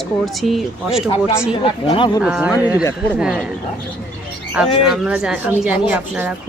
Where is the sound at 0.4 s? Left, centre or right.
Centre.